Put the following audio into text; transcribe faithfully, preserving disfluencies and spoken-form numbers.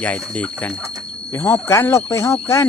ใหญ่ดีดกัน ไปหอบกันลกไปหอบกัน.